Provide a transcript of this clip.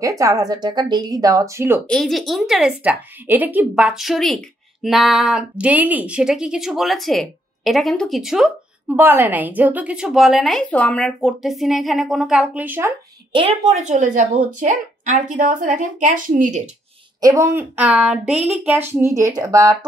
4,000 টাকা ডেইলি দেওয়া ছিল। এই যে ইন্টারেস্টটা, এটা কি বাৎসরিক না ডেইলি, সেটা কি কিছু বলেছে? এটা কিন্তু কিছু বলে নাই। যেহেতু কিছু বলে নাই, সো আমরা আর করতেছি না এখানে কোনো ক্যালকুলেশন। এরপরে চলে যাব হচ্ছে আর কি দেওয়া আছে দেখেন, ক্যাশ নিডেড এবং daily cash needed বা।